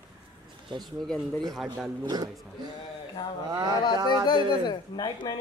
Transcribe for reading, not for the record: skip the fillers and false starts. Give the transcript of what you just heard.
चश्मे के अंदर ही हाथ डाल लूंगा भाई साहब। क्या बात है, इधर इधर से। नाइट।